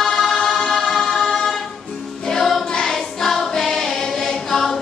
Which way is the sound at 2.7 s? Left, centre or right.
Centre.